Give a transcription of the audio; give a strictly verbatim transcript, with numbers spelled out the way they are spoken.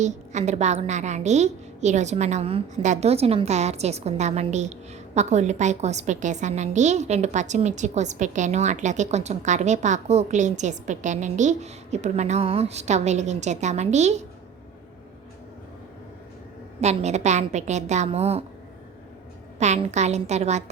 అందరు బాగున్నారా అండి? ఈరోజు మనం దద్దోజనం తయారు చేసుకుందామండి. ఒక ఉల్లిపాయ కోసి పెట్టేశానండి, రెండు పచ్చిమిర్చి కోసి పెట్టాను, అట్లాగే కొంచెం కరివేపాకు క్లీన్ చేసి పెట్టానండి. ఇప్పుడు మనం స్టవ్ వెలిగించేద్దామండి. దాని మీద ప్యాన్ పెట్టేద్దాము. ప్యాన్ కాలిన తర్వాత.